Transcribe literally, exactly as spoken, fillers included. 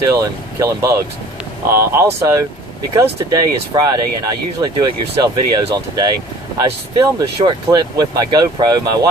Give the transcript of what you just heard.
And killing bugs. Uh, also, because today is Friday and I usually do it yourself videos on today, I filmed a short clip with my GoPro. My wife